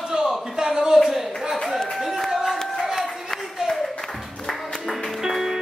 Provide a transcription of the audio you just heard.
Chitarra, voce, grazie. Venite avanti ragazzi, venite!